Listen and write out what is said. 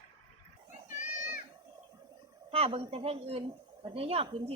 ถ้าเบิ่งแต่ทางอื่นบัดนี้ย่อขึ้นสิ